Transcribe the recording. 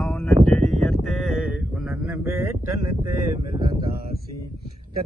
ننڍڙيء تي انهن ٻيٽن تي ملنداسين.